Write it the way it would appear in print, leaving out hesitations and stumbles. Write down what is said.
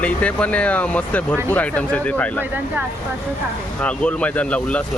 आणि इथे पण मस्त आहे, भरपूर आयटम्स आहेत ते खायला. मैदानच्या आसपासच आहे. हां, गोल मैदानला, उल्हासनगर.